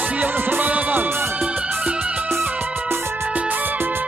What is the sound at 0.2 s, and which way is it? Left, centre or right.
Music, right.